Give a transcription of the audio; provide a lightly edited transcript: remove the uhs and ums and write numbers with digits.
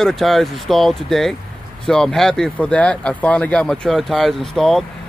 Tires installed today, so I'm happy for that. I finally got my trailer tires installed.